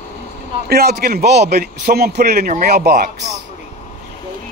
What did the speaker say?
You don't have to get involved, but someone put it in your mailbox.